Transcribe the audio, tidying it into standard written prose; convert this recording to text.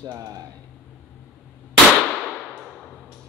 ใช่